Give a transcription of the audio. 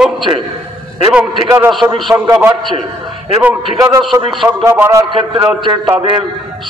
কমছে এবং ঠিকাদার শ্রমিক সংখ্যা বাড়ছে, এবং ঠিকাদার শ্রমিক সংখ্যা বাড়ার ক্ষেত্রে হচ্ছে তাদের